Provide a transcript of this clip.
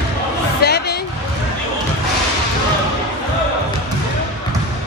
7.